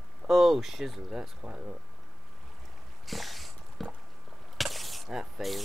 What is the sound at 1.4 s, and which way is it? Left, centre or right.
Speech, centre.